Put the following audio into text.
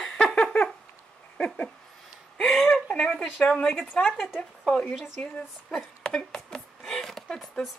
And I went to show him, like, it's not that difficult. You just use this. It's this.